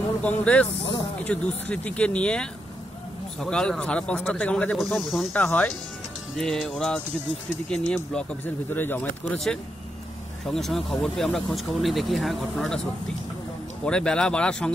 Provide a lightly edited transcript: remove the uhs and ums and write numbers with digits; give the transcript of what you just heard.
তৃণমূল কংগ্রেস কিছু দুষ্কৃতীকে নিয়ে সকাল 5:30 থেকে আমার কাছে প্রথম ফোনটা হয় যে ওরা কিছু দুষ্কৃতীকে নিয়ে ব্লক অফিসের ভিতরে জমায়েত করেছে। সঙ্গে সঙ্গে খবর পেয়ে আমরা খোঁজ খবর নিয়ে দেখি হ্যাঁ ঘটনাটা সত্যি। পরে বেলা বাড়ার সঙ্গে।